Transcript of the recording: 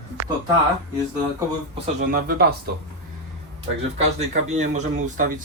To ta jest dodatkowo wyposażona w Webasto. Także w każdej kabinie możemy ustawić